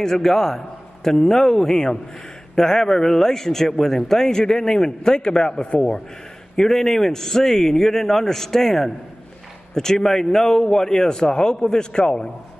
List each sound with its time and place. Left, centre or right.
0.0 s a man's voice: centre